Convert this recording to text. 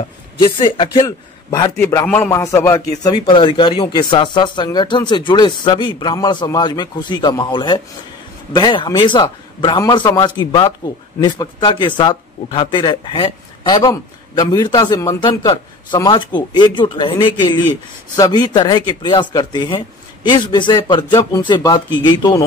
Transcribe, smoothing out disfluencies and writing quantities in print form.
जिससे अखिल भारतीय ब्राह्मण महासभा के सभी पदाधिकारियों के साथ साथ संगठन से जुड़े सभी ब्राह्मण समाज में खुशी का माहौल है। वह हमेशा ब्राह्मण समाज की बात को निष्पक्षता के साथ उठाते रहे हैं एवं गंभीरता से मंथन कर समाज को एकजुट रहने के लिए सभी तरह के प्रयास करते हैं। इस विषय पर जब उनसे बात की गई तो उन्होंने।